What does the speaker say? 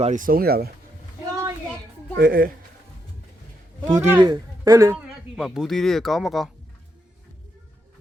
ဘာတွေစုံနေတာပဲ။အေးအေးဘူးသီးလေးအေးလေမဘူးသီးလေးကောင်းမကောင်း။